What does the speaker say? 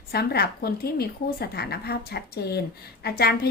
สำหรับคนที่มีคู่สถานภาพชัดเจน อาจารย์